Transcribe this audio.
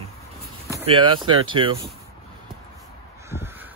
But yeah, that's there too.